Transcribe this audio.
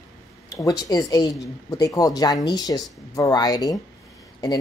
which is a what they call gynoecious variety. And then